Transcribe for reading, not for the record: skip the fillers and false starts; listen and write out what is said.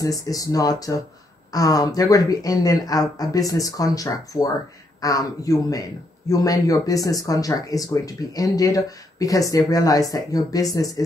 Is not, they're going to be ending a business contract for you men. You men, your business contract is going to be ended because they realize that your business is